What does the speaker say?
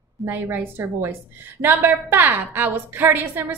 May raised her voice. Number 5, I was courteous and